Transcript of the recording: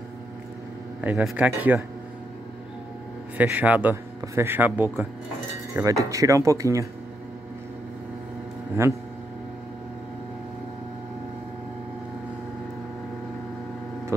Aí vai ficar aqui, ó. Fechado, ó. Pra fechar a boca. Já vai ter que tirar um pouquinho, ó. Tá vendo?